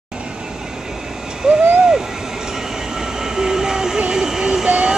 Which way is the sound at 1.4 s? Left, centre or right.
Centre.